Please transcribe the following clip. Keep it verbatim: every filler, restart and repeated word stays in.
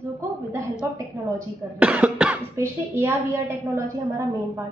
को with the help of technology कर रहे हैं। Specially A R V R technology हमारा मेन पार्ट।